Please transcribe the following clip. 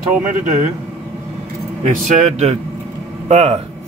Told me to do. It said to